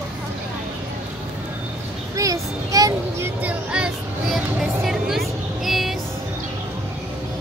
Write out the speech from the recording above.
Please, can you tell us where the circus is?